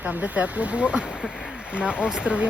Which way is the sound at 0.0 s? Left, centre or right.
Right.